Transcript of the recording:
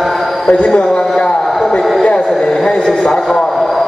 ไปที่เมืองลังกาเพื่อไปแก้เสน่ห์ให้สุดสาคร